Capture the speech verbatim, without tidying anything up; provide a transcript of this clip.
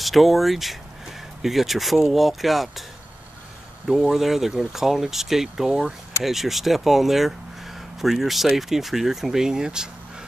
Storage. You got your full walkout door there. They're gonna call an escape door. Has your step on there for your safety and for your convenience.